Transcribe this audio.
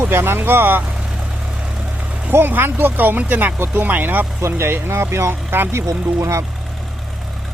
ดแบบนั้นก็ โค้งพันตัวเก่ามันจะหนักกว่าตัวใหม่นะครับ ส่วนใหญ่นะครับพี่น้องตามที่ผมดูนะครับ